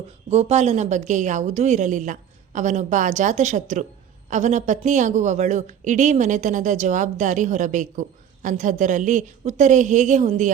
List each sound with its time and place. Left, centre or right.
0.3 s a woman's voice: right